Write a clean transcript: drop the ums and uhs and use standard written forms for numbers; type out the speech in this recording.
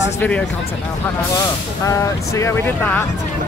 This is video content now. Hi, man. So yeah, we did that.